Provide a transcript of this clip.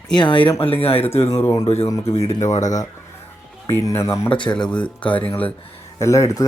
ഈ 1000 അല്ലെങ്കിൽ 1100 പൗണ്ട് വെച്ച് നമുക്ക് വീടിന്റെ വാടക, പിന്നെ നമ്മുടെ ചിലവ് കാര്യങ്ങൾ എല്ലാം എടുത്ത്.